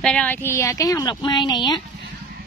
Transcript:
Và rồi thì cái hồng lộc mai này á.